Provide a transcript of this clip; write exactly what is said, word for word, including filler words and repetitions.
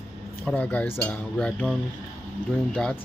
Alright guys, uh, we are done doing that.